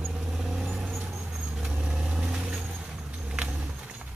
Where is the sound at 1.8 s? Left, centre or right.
Centre.